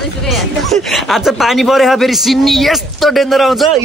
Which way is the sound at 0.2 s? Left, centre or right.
Centre.